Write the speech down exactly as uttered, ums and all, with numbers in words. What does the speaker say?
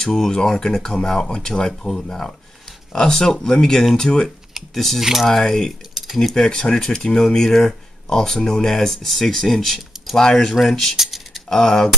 Tools aren't going to come out until I pull them out. Uh, so let me get into it. This is my Knipex one hundred fifty millimeter, also known as six inch pliers wrench. Uh,